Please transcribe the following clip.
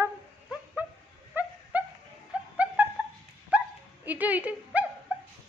ఇటు ఇటు.